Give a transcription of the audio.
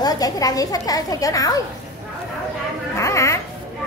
Chạy xe đạp vậy sao chở nổi? Nổi hả?